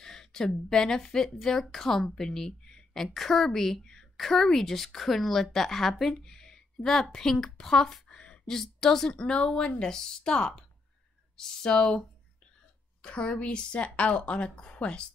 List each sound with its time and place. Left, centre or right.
0.0 s a woman's voice: centre